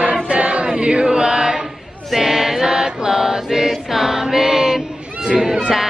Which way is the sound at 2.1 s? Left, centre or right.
Centre.